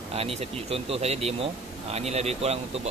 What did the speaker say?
Ni saya tunjuk contoh saja, demo. Ni lebih kurang untuk buat.